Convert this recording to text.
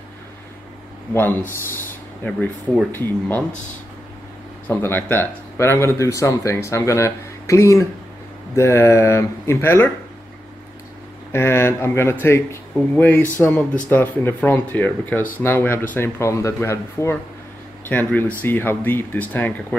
Once every 14 months, something like that. But I'm gonna do some things. I'm gonna clean the impeller, and I'm gonna take away some of the stuff in the front here, because now we have the same problem that we had before. Can't really see how deep this tank aquarium.